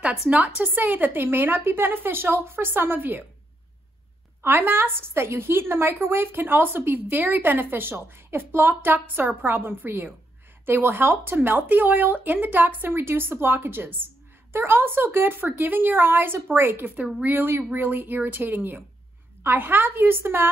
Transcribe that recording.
That's not to say that they may not be beneficial for some of you. Eye masks that you heat in the microwave can also be very beneficial if blocked ducts are a problem for you. They will help to melt the oil in the ducts and reduce the blockages. They're also good for giving your eyes a break if they're really, really irritating you. I have used the mask.